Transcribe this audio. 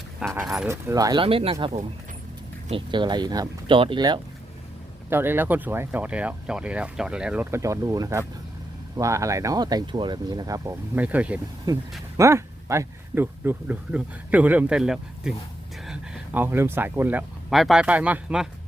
หลายร้อยเมตรนะครับ ผม นี่เจออะไรอีกนะครับ จอดอีกแล้ว จอดอีกแล้วคนสวยจอดอีกแล้วจอดอีกแล้วจอดอีกแล้วรถก็จอดดูนะครับ ว่าอะไรเนาะแต่งชัวร์แบบนี้นะครับ ผมไม่เคยเห็น มาไปดูดูดูดูดูเริ่มเต้นแล้วจริง เอาเริ่มสายก้นแล้วไปไปไปมามา